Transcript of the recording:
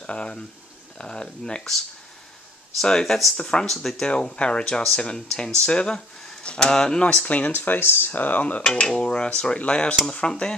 NICs. So that's the front of the Dell PowerEdge R710 server. Nice clean interface layout on the front there.